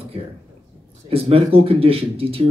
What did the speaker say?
Care. His medical condition deteriorated.